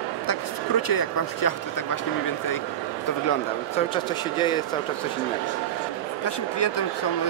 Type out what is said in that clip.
Tak w skrócie, jak pan chciał, to tak właśnie mniej więcej to wygląda. Cały czas coś się dzieje, cały czas coś innego. Naszym klientem są